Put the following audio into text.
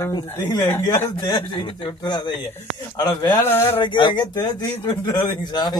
ஆரம்பிச்சிட்டீங்களா? எங்கேயாவது தேய்ச்சி விட்டுறாதீங்க. ஆனா வேலை வேற இருக்குது, எங்க தேய்ச்சி விட்டுறாதீங்க சாமி.